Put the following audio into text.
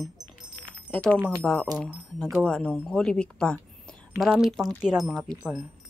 Ito ang mga bao nagawa nung Holy Week pa. Marami pang tira, mga people.